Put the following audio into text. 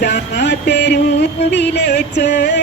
തെരുവിലെ.